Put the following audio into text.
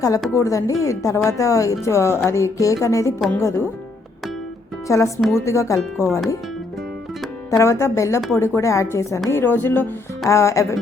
కలపకూడదండి, తర్వాత అది కేక్ అనేది పొంగదు. చాలా స్మూత్గా కలుపుకోవాలి. తర్వాత బెల్లం పొడి కూడా యాడ్ చేశాను. ఈ రోజుల్లో.